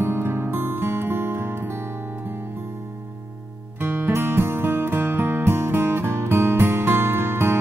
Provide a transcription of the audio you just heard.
(no speech)